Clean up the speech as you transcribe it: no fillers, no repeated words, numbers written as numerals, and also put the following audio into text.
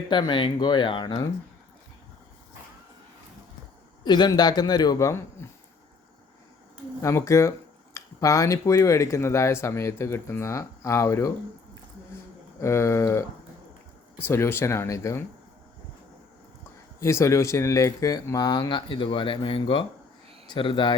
മാംഗോയാണ്. ഇതുണ്ടാക്കുന്ന രൂപം നമുക്ക് പാനിപ്പൂരി മേടിക്കുന്നതായ സമയത്ത് കിട്ടുന്ന ആ ഒരു സൊല്യൂഷനാണിത്. ഈ സൊല്യൂഷനിലേക്ക് മാങ്ങ ഇതുപോലെ മാംഗോ ചെറുതായി.